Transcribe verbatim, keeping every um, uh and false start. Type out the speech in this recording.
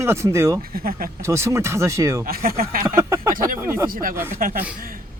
같은데요. 저 스물다섯이에요. 아, 자녀분이 있으시다고 아까.